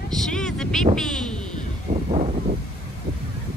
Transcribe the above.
狮子 BB。